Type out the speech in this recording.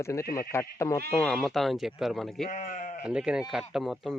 ఏంటంటే మా కట్ట మొత్తం అమ్ముతామని చెప్పారు మనకి. అందుకే నేను కట్ట మొత్తం.